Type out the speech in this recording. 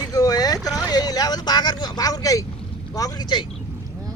నీకు ఏ లేకపోతే బాగా బాగురికాయి బాగురికి ఇచ్చాయి.